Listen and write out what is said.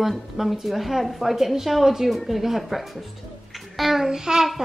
Want Mummy to do your hair before I get in the shower, or do you want to go have breakfast? I want hair.